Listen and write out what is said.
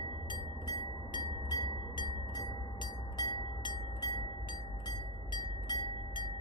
(no speech)